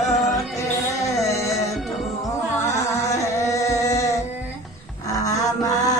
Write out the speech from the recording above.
আমাৰ।